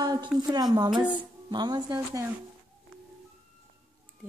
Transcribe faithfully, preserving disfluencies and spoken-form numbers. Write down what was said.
Can you put it on Mama's? Mama's nose now.